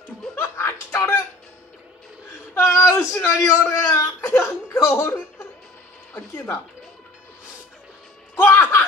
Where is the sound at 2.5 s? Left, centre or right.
Left.